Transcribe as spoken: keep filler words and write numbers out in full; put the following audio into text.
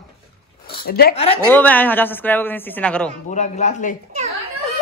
देख। अरे ओ मैं हजार सब्सक्राइबर से ना करो। पूरा गिलास ले।